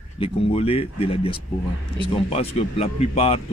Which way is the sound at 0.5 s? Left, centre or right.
Centre.